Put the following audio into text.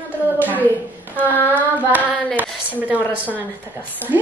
No te lo devolví. Ah, vale. Siempre tengo razón en esta casa.